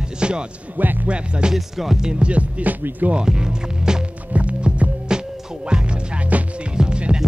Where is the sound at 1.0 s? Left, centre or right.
Right.